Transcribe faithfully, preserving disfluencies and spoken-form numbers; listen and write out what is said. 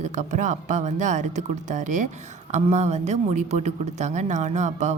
அதுக்கப்புறம் அப்பா வந்து அறுத்து கொடுத்தாரு. அம்மா வந்து முடி போட்டு கொடுத்தாங்க. நானும் அப்பா.